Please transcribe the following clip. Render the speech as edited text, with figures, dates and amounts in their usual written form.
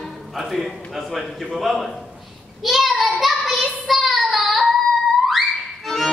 А ты на свадьбе бывала? Пела да плясала.